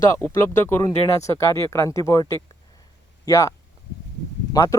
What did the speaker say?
उपलब्ध करून देण्याचं कार्य क्रांती बायोटेक या मातृ.